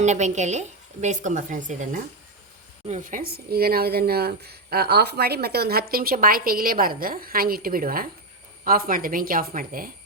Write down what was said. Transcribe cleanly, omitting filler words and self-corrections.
ಸಣ್ಣ ಬೆಂಕಿಯಲ್ಲಿ ಬೇಯಿಸ್ಕೊಂಬ ಫ್ರೆಂಡ್ಸ್ ಇದನ್ನು. ಫ್ರೆಂಡ್ಸ್, ಈಗ ನಾವು ಇದನ್ನು ಆಫ್ ಮಾಡಿ ಮತ್ತೆ ಒಂದು 10 ನಿಮಿಷ ಬಾಯಿ ತೆಗಿಲೇಬಾರ್ದು, ಹಾಗೆ ಇಟ್ಟು ಬಿಡುವ. ಆಫ್ ಮಾಡಿದೆ, ಬೆಂಕಿ ಆಫ್ ಮಾಡಿದೆ.